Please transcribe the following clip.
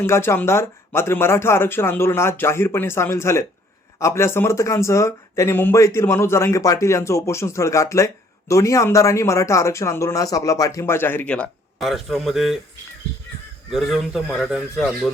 संघाचे आमदार मात्र मराठा आरक्षण आंदोलनात जाहीरपणे सामील झालेत. आपल्या समर्थकांसह त्यांनी मुंबई येथील मनोज जरांगे पाटील यांचं उपोषण स्थळ गाठलंय. दोन्ही आमदारांनी मराठा आरक्षण आंदोलनास आपला पाठिंबा जाहीर केला. महाराष्ट्रामध्ये गरजवंत मराठ्यांचं आंदोलन.